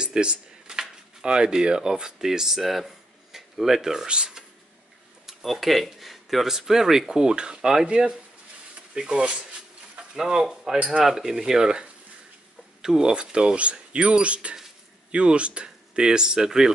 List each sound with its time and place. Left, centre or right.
0.0 s speech: centre
5.2 s speech: centre; by 9.5 s right
10.1 s speech: centre